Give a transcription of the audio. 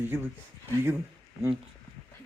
Peekaboo, peekaboo.